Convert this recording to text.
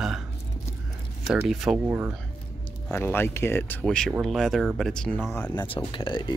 34. I like it. Wish it were leather, but it's not, and that's okay.